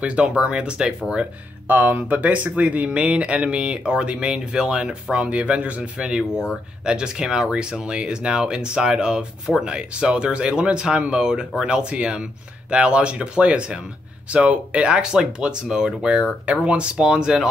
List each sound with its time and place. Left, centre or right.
0.0 s speech: right
1.7 s speech: right
5.9 s speech: centre